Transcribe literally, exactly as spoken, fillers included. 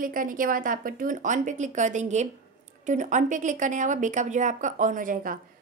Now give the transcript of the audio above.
Click करने के बाद आपको टर्न ऑन पे क्लिक कर देंगे। टर्न ऑन पे क्लिक करने के बाद बैकअप जो है आपका ऑन हो जाएगा।